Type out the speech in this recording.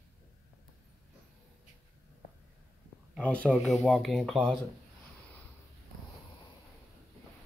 Also a good walk-in closet.